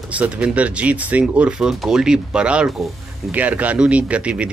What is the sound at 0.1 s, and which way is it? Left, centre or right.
Speech, right.